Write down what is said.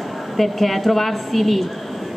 Perché trovarsi lì.